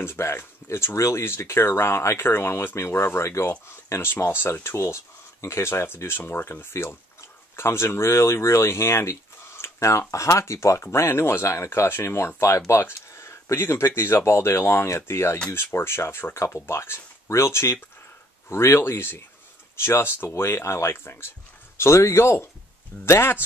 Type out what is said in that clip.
Bag. It's real easy to carry around. I carry one with me wherever I go in a small set of tools in case I have to do some work in the field. Comes in really, really handy. Now, a hockey puck, a brand new one, is not going to cost you any more than $5, but you can pick these up all day long at the used sports shops for a couple bucks. Real cheap, real easy. Just the way I like things. So there you go. That's